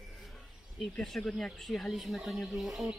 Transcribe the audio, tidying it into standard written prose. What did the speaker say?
I pierwszego dnia, jak przyjechaliśmy, to nie było. O,